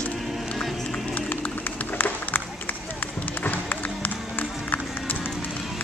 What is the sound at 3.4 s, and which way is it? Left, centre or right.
Music, left.